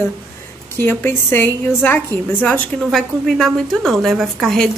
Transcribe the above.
Que eu pensei em usar aqui, mas eu acho que não vai combinar muito não, né? Vai ficar